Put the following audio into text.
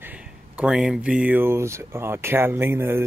Granville's, Catalinas.